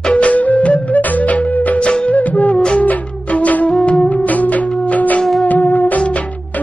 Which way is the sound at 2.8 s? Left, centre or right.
Left.